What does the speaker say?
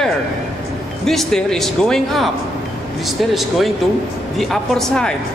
This stair is going up. This stair is going to the upper side.